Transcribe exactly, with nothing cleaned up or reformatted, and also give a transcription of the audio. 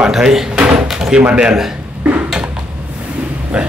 Bạn thấy phía mặt đèn này. Đây.